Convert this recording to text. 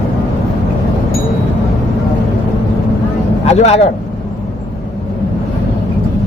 આજો આગળ.